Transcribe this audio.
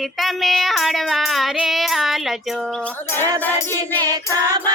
તમે હળવા રે હાલજો. દરજીને ખબર.